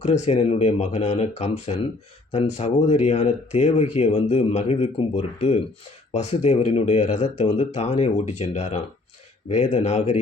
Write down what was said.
உக்ரசேனனுடைய மகனான கம்சன் தன் சகோதரியான தேவகியை வந்து மகிழ்விக்கும் பொருட்டு வசுதேவரினுடைய ரதத்தை வந்து தானே ஓட்டி சென்றாராம். வேத நாகரிக.